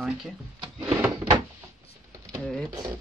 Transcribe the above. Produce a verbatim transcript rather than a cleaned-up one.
Sanki. Evet.